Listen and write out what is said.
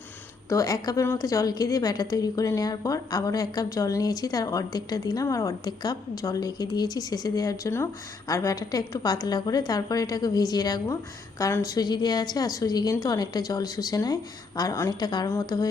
তো 1 কাপের মতো জলকে দিয়ে ব্যাটার তৈরি করে নেওয়ার পর আবারও 1 কাপ জল নিয়েছি, তার অর্ধেকটা দিলাম আর অর্ধেক কাপ জল রেখে দিয়েছি শেষে দেওয়ার জন্য। আর ব্যাটারটা একটু পাতলা করে তারপর এটাকে ভিজিয়ে রাখবো, কারণ সুজি দেওয়া আছে আর সুজি কিন্তু অনেকটা জল শুষে নেয় আর অনেকটা গাঢ় মতো হয়ে।